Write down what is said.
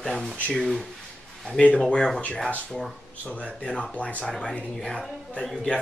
Them chew. I made them aware of what you asked for so that they're not blindsided by anything you have, that you get.